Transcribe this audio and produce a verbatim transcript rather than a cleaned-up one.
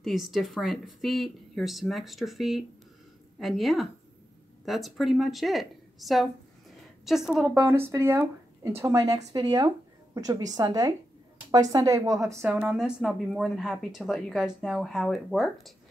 These different feet. Here's some extra feet. And yeah, that's pretty much it. So just a little bonus video until my next video, which will be Sunday. By Sunday, we'll have sewn on this, and I'll be more than happy to let you guys know how it worked.